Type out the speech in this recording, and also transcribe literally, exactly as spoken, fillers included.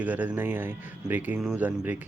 गरज नाही आहे. ब्रेकिंग न्यूज आणि ब्रेकिंग.